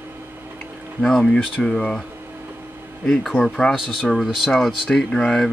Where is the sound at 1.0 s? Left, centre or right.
Centre.